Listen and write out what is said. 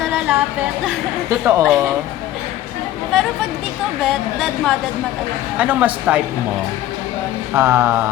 Lalapit. Totoo. Pero pag di ko bet, deadma, deadma talaga. Anong mas type mo?